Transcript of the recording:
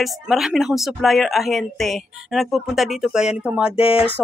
Marami na akong supplier ahente na nagpupunta dito kaya nito mga Del.